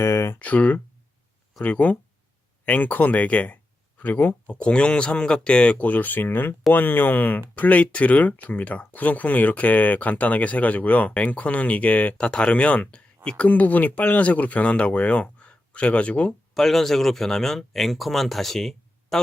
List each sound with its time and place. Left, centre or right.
0.0 s a sound: left
0.3 s speech: centre
16.6 s speech: centre